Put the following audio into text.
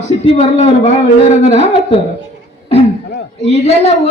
City ಬರಲ್ಲ ಅವ್ರು, ಬಹಳ ಒಳ್ಳೆಯವ್ರ ಅದಾರ ಮತ್ತ. ಇದೆಲ್ಲ.